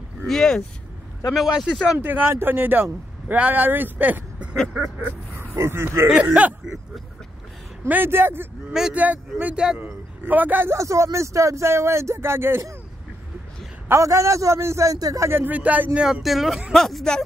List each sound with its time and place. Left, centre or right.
0.3 s speech: centre
1.3 s speech: centre
2.0 s speech: right
6.3 s speech: centre
7.9 s speech: right
8.9 s a man's voice: right
10.8 s speech: right
13.9 s a man's voice: right
15.2 s speech: right
16.0 s speech: centre